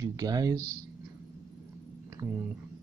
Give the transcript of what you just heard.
You guys.